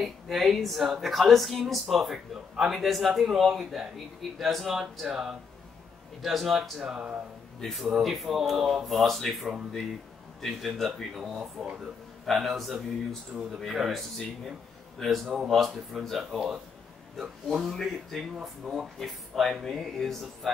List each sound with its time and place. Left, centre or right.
0.0 s speech: centre
6.8 s speech: centre
7.6 s speech: centre
11.1 s speech: centre
13.3 s speech: centre
15.2 s speech: centre
17.2 s speech: centre
17.6 s speech: centre